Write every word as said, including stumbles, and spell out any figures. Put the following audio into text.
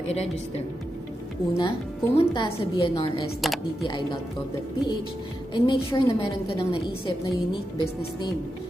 I-register. Una, pumunta sa b n r s dot d t i dot gov dot p h and make sure na meron ka nang naisip na unique business name.